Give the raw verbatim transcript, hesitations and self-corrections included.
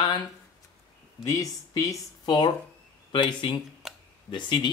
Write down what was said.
And this piece for placing the C D.